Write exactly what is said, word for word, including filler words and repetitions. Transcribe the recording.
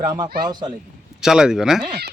ব্রাহ্মা খাওয়াও চলে দিবি। চালাই দিবে না? হ্যাঁ।